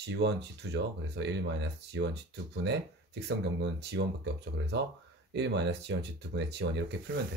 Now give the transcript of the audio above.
G1, G2죠. 그래서 1-G1, G2 분의 직선 경도는 G1밖에 없죠. 그래서 1-G1, G2 분의 G1 이렇게 풀면.